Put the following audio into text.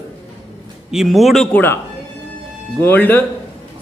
ఈ మూడు కూడా గోల్డ్.